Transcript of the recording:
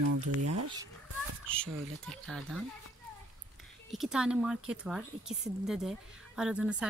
Olduğu yer. Şöyle tekrardan. İki tane market var. İkisinde de aradığınız her